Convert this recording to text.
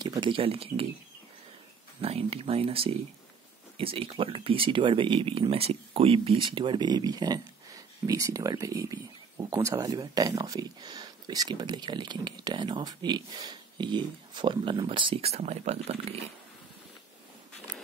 के बदले क्या लिखेंगे, 90 minus A is equal to BC divide by AB। इनमें से कोई BC divide by AB है, BC divide by AB वो कौन सा वैल्यू है, tan of ए। तो इसके बदले क्या लिखेंगे, tan of ए। ये फॉर्मूला नंबर 6 हमारे पास बन गई।